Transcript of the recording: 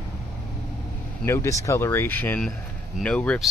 No discoloration, no rips.